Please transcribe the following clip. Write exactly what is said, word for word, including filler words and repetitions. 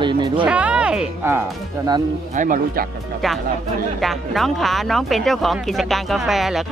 มีด้วย ใช่ อ่าฉะนั้นให้มารู้จักกับกาแฟ จ้ะ ราชบุรี จ้ะน้องขาน้องเป็นเจ้าของกิจการกาแฟเหรอคะ?